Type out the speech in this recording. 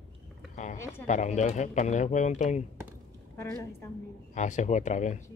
Ah, ¿para dónde se fue don Toño? Para los Estados Unidos. Ah, se fue otra vez.